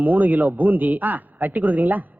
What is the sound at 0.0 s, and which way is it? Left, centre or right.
A man's voice, right.